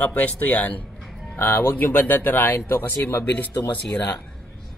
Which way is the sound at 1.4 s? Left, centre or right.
Left.